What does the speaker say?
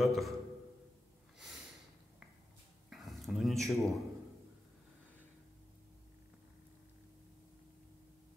Но ничего.